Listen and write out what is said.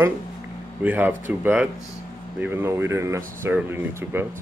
We have two beds, even though we didn't necessarily need two beds.